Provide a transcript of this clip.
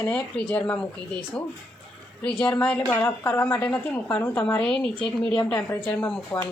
એને ફ્રીઝરમાં મૂકી દઈશું. ફ્રીઝરમાં એટલે બરફ કરવા માટે નથી મૂકવાનું, તમારે નીચે મીડિયમ ટેમ્પરેચરમાં મૂકવાનું.